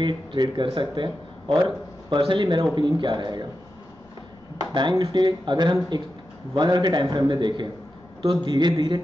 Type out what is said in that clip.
Trade कर सकते हैं और पर्सनली मेरा ओपिनियन क्या रहेगा। बैंक निफ्टी अगर हम एक 1 आवर के टाइम फ्रेम में देखें तो धीरे धीरे।